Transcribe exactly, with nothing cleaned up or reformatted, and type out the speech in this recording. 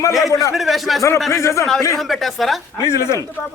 నేను కృష్ణుడి వేషం వేసుకుంటానని Please listen, నా విగ్రహం పెట్టేస్తారా? Please listen.